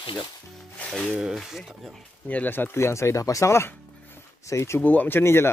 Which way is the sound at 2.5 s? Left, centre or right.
Left.